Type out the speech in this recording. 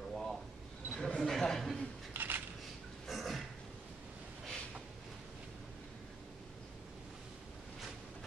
Wall.